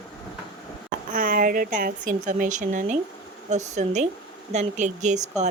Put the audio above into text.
Add tax information అని వస్తుంది, దాన్ని క్లిక్ చేసుకోవాలి.